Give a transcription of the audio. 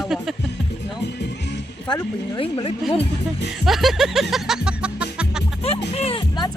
No? I-follow po yun, eh. Maloy po mo. That's